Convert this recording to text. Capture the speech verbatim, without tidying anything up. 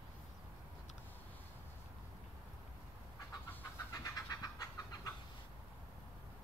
(no speech)